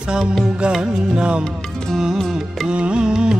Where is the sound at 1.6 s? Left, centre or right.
Centre.